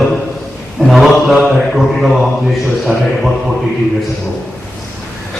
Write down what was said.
And our club at Rotary Club of Ankleshwar started about 42 years ago.